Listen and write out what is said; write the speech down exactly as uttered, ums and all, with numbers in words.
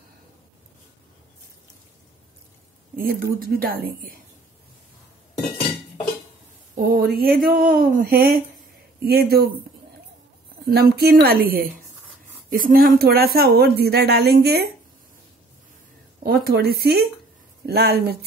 ये दूध भी डालेंगे। और ये जो है, ये जो नमकीन वाली है, इसमें हम थोड़ा सा और जीरा डालेंगे और थोड़ी सी लाल मिर्च।